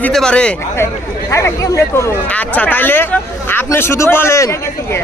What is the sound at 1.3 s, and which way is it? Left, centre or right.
Speech, left.